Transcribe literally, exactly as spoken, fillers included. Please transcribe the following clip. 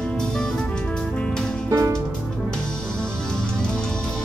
(no speech)